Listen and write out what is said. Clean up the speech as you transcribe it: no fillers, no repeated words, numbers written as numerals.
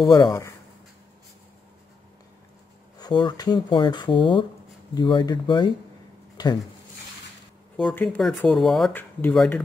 Over R. 14.4 divided by 10. 14.4 watt divided